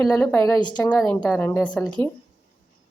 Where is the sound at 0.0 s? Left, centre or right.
Centre.